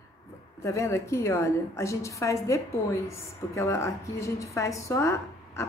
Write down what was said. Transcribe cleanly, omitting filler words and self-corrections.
Tá vendo aqui, olha? A gente faz depois, porque aqui a gente faz só a